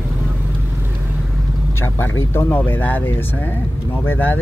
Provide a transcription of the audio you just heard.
Chaparrito, novedades, ¿eh? Novedades.